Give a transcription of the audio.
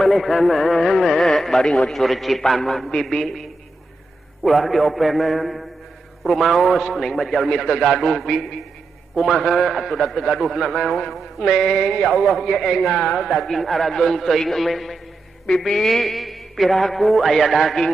Manehanana bari ngucur cipanon bibi ulah diopenan rumaos neng mah jalmi teu gaduh bi kumaha atuh da teu gaduh nanaon neng ya Allah ye engal daging arageung teuing neng bibi piraku aya daging.